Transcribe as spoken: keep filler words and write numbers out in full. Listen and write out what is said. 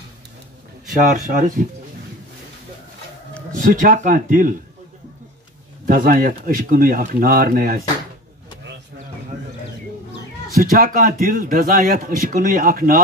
शार शार सह छा कांह दिल दजान यथ अशकनुय अख नार ने आसि, सह छा कांह दिल दजान यथ अशकनुय अख नार।